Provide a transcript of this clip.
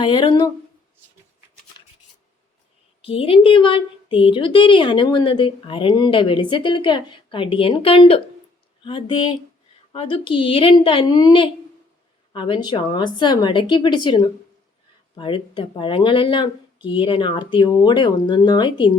കയറുന്നു. കീരന്റെ വാൽ തെരുതെരെ അനങ്ങുന്നത് അരണ്ട വെളിച്ചത്തിൽ കടിയൻ കണ്ടു. അതെ, അതു കീരൻ തന്നെ. അവൻ ശ്വാസമടക്കി പിടിച്ചിരുന്നു. പഴുത്ത പഴങ്ങളെല്ലാം കീരൻ ആർത്തിയോടെ ഒന്നൊന്നായി തിന്നു.